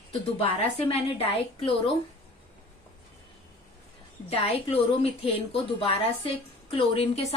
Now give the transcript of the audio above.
तो दोबारा से मैंने डाइक्लोरोमीथेन को दोबारा से क्लोरीन के साथ।